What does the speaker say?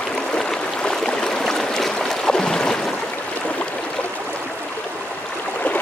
(no speech)